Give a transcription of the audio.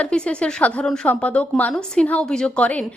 সার্ভিসেসের সাধারণ সম্পাদক মানস সিনহা অভিযোগ করেন,